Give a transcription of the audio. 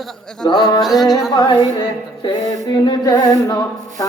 ঘরে বাইরে সেদিন যেন।